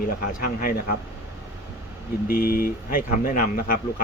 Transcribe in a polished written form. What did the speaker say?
มีราคาช่างให้นะครับ ยินดีให้คำแนะนำนะครับลูกค้า